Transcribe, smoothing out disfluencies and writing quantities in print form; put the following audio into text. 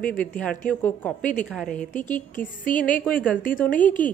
विद्यार्थियों को कॉपी दिखा रहे थे कि किसी ने कोई गलती तो नहीं की।